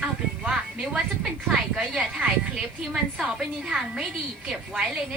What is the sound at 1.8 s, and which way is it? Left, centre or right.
A woman's voice, centre.